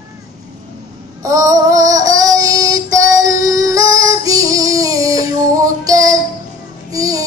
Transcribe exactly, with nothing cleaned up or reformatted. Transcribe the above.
أرأيت الذي يكذب.